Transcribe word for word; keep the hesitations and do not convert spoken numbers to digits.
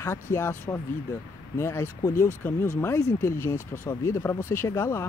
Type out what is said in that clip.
Hackear a sua vida, né? A escolher os caminhos mais inteligentes para sua vida para você chegar lá.